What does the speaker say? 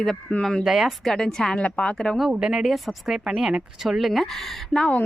இதை தயாஸ் கார்டன் சேனலை பார்க்குறவங்க உடனடியாக சப்ஸ்கிரைப் பண்ணி எனக்கு சொல்லுங்கள். நான்.